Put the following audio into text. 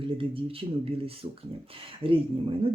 Вигляді дівчини у білій сукні. Рідні мої, ну.